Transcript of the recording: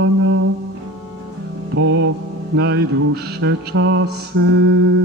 Po najdłuższe czasy.